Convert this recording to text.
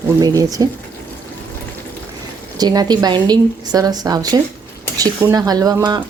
ઉમેરીએ છીએ, જેનાથી બાઇન્ડિંગ સરસ આવશે. ચીકુના હલવામાં.